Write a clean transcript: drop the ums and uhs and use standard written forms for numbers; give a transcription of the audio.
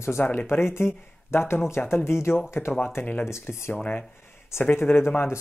Usare le pareti, date un'occhiata al video che trovate nella descrizione. Se avete delle domande.